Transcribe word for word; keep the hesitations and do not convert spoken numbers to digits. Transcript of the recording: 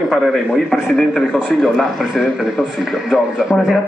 Impareremo il Presidente del Consiglio, la Presidente del Consiglio, Giorgia. Buonasera.